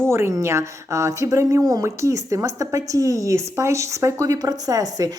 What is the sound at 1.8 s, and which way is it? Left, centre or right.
A woman's voice, right.